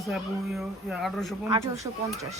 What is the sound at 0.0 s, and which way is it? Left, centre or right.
A woman's voice, centre.